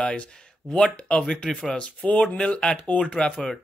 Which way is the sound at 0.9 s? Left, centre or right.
Left.